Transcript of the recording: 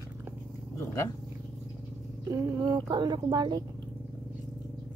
Busog ka? Mukha na ko balik.